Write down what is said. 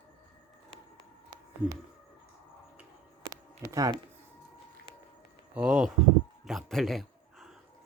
แต่ถ้า โอ้ ดับไปแล้ว